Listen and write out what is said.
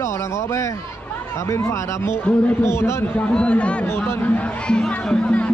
Đỏ là Ngõ Be, và bên phải là Mộ Tân. Mộ Tân.